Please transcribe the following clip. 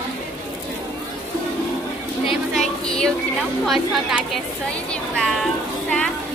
Temos aqui o que não pode faltar, que é sonho de valsa.